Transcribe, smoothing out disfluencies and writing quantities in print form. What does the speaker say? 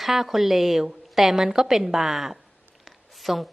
ฆ่าคนเลว แต่มันก็เป็นบาป ทรง